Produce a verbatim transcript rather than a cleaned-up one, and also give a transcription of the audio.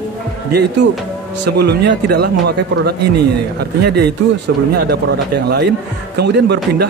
Dia itu sebelumnya tidaklah memakai produk ini. Artinya dia itu sebelumnya ada produk yang lain, kemudian berpindah.